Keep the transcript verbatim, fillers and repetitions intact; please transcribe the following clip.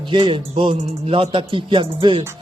Dzieje, bo dla takich jak wy.